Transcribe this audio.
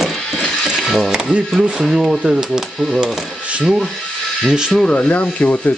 И плюс у него вот этот вот шнур, не шнур, а лямки вот эти.